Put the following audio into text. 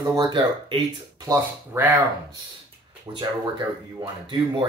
The workout, 8+ rounds. Whichever workout you want to do more.